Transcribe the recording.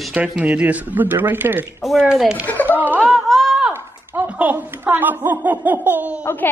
Stripes on the Adidas. Look, they're right there. Oh, where are they? Oh, oh, oh, oh, oh. Okay.